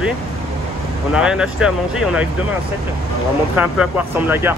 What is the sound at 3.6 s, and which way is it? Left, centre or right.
Speech, centre.